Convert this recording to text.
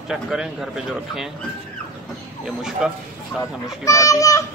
Check करें घर पे जो रखे हैं, ये मुश्का साथ में मुश्की मादी।